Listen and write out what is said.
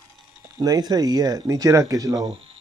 नहीं, सही है, नीचे रख के चलाओ।